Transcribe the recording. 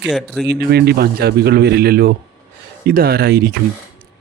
കാറ്ററിങ്ങിന് വേണ്ടി പഞ്ചാബികൾ വരില്ലല്ലോ, ഇതാരായിരിക്കും?